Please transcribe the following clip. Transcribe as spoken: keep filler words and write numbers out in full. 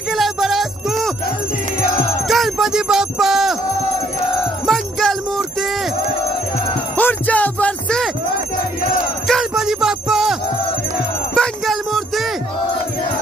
अगले बरस तू गणपति बाप्पा मंगल मूर्ति पुढच्या वर्षी गणपति बाप्पा मंगल मूर्ति।